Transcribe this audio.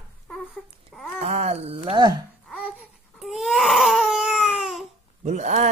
আল্লাহ বল।